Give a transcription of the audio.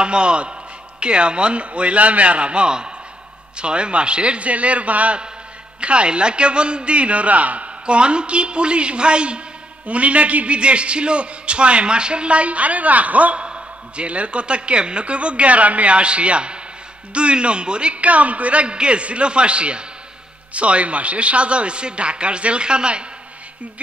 মেরামত কেমন ওইলা মেরামত, 6 মাসের জেলের ভাত খাইলা কেমন দিন রাত। কন কি পুলিশ ভাই, উনি নাকি বিদেশ ছিল 6 মাসের লাই। আরে রাখো, জেলের কথা কেমনে কইব গ্রামে আসিয়া, 2 নম্বরে কাম কইরা গেছিল ফাঁসিয়া, 6 মাসের সাজা হয়েছে ঢাকার জেলখানায়।